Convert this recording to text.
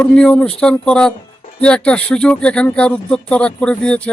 ধর্মীয় অনুষ্ঠান করার যে একটা সুযোগ এখানকার উদ্যোক্তারা করে দিয়েছে।